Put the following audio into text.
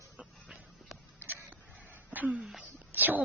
ทำไมชอบ